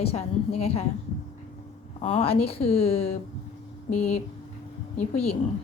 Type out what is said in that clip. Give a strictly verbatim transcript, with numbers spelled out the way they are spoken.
ฉันนี่ไงคะ อ๋อ อันนี้คือมีมีผู้หญิง